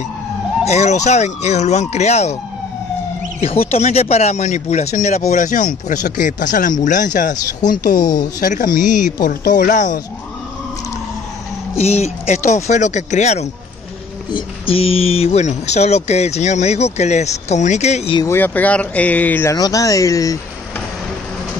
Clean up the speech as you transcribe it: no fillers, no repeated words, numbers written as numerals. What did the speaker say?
Ellos lo saben, ellos lo han creado. Y justamente para manipulación de la población, por eso que pasan las ambulancias junto, cerca a mí, por todos lados. Y esto fue lo que crearon. Y bueno, eso es lo que el señor me dijo que les comunique, y voy a pegar la nota del